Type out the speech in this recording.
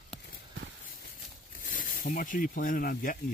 How much are you planning on getting?